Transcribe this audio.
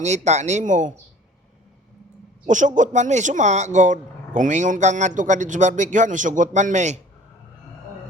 Ngita nimo. Musugot man mi sumagod. Kung ingon ka ngadto ka dito sa barbecue, musugot man mi.